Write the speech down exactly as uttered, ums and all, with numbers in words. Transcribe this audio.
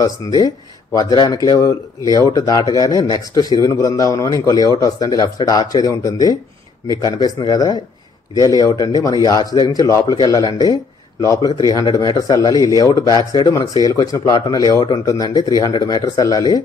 వస్తుంది. వజ్ర enclave layout దాటగానే next సిరివెన్ Brindavanam అని ఇంకో లేఅవుట్ వస్తుంది. Left side arch అది ఉంటుంది, మీకు కనిపిస్తుంది కదా, ఇదే లేఅవుట్ అండి. మనం ఈ ఆర్చ్ దగ్గర నుంచి లోపలికి వెళ్ళాలండి. లోపలికి three hundred metres వెళ్ళాలి. ఈ layout back side మనకు సేల్కి వచ్చిన ప్లాట్ ఉన్న లేఅవుట్ ఉంటుందండి. Three hundred metres వెళ్ళాలి.